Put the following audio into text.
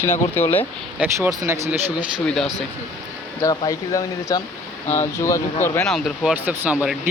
না করতে হলে 100% এক্সচেঞ্জের সুযোগ সুবিধা আছে। যারা পাইকারি দামে নিতে চান, যোগাযোগ করবেন আমাদের হোয়াটসঅ্যাপ নাম্বারে।